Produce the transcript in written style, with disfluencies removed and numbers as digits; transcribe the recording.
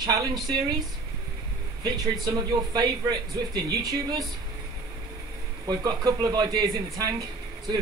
Challenge series featuring some of your favourite Zwifting YouTubers. We've got a couple of ideas in the tank, so we're going to